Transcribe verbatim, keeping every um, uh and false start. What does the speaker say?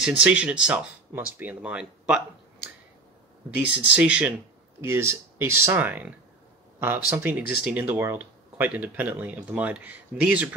Sensation itself must be in the mind, but the sensation is a sign of something existing in the world quite independently of the mind. These are